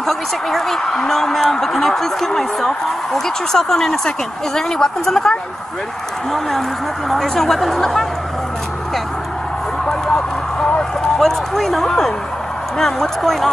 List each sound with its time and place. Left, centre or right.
0.0 s a woman's voice: centre
7.1 s a woman's voice: centre
9.8 s a sound: centre
10.8 s a woman's voice: centre